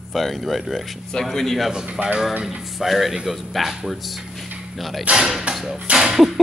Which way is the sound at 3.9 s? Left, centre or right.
Centre.